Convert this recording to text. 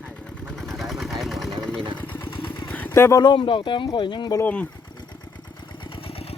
มันอะไร มันไถม่วนแล้วมันมีน้ำ แต่บ่ล่มดอก แต่ของข่อยยังบ่ล่ม